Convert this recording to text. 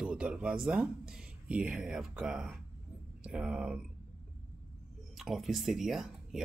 दो दरवाज़ा। ये है आपका ऑफिस एरिया।